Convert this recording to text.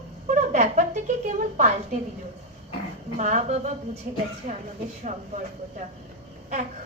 পুরো ব্যাপারটাকে কেমন পাল্টে দিল। মা বাবা বুঝে গেছে আমাদের সম্পর্কটা। এখন।